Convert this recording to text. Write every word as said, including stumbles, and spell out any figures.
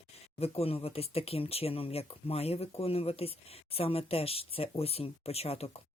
виконуватись таким чином, як має виконуватись. Саме теж це осінь, початок.